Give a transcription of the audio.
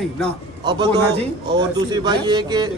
ना। अब तो और दूसरी बात ये है कि।